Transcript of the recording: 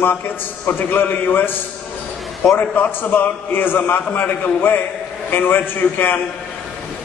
Markets, particularly US. What it talks about is a mathematical way in which you can